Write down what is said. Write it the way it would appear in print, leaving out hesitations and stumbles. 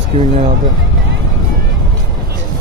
की हुई है यहाँ पे।